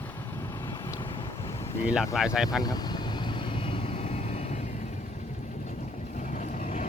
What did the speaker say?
มีหลากหลายสายพันธุ์ครับ